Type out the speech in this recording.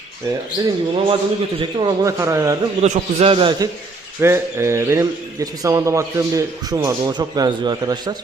Dediğim gibi normalde onu götürecektim ama buna karar verdim. Bu da çok güzel bir erkek ve benim geçmiş zamanda baktığım bir kuşum vardı. Ona çok benziyor arkadaşlar.